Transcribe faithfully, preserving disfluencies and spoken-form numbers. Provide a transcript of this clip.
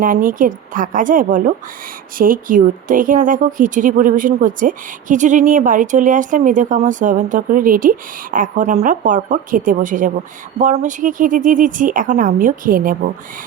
না নিয়ে কি থাকা যায় বলো? সেই কিউট। তো এখানে দেখো খিচুড়ি পরিবেশন করছে, খিচুড়ি নিয়ে বাড়ি চলে আসলাম। এই দেখো আমার সয়াবিন তরকারি রেডি। এখন আমরা পরপর খেতে বসে যাব। বড়মশাইকে খেতে দিয়ে দিচ্ছি, এখন আমিও খেয়ে নেব।